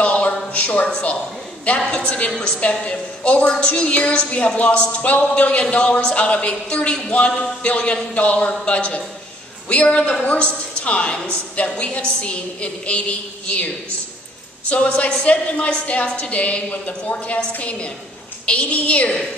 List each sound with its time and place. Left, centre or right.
0.0 s a sound: left
0.8 s a man's voice: centre
14.7 s a woman's voice: left